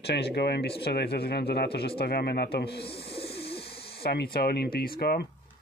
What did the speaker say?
Część gołębi sprzedać ze względu na to, że stawiamy na tą samicę olimpijską.